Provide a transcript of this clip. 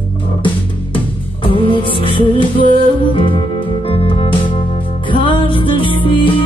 Ponad skrzydłem każdy świt.